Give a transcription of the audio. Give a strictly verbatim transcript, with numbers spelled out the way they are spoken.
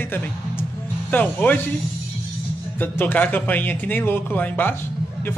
Também. Então, hoje, tocar a campainha que nem louco lá embaixo. E eu